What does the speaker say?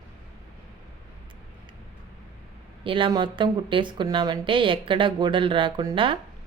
ఇలా మొత్తం కుట్టేసుకున్నామంటే ఎక్కడ గూడలు రాకుండా.